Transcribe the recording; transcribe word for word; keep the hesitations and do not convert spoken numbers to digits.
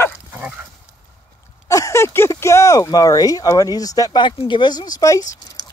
Good girl, Murray. I want you to step back and give her some space.